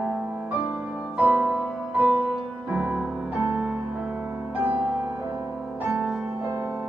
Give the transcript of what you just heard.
(no speech)